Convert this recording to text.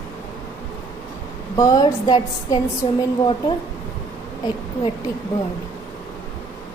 Birds that can swim in water, aquatic bird.